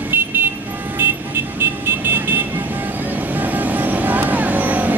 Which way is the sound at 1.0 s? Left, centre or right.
Right.